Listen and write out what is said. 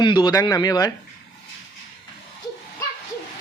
দেবো, দেখ না আমি এবার।